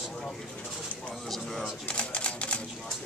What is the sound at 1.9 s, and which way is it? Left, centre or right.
Typewriter, left.